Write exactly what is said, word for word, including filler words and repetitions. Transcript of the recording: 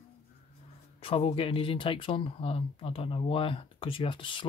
Trouble getting these intakes on. Um, I don't know why, because you have to slide.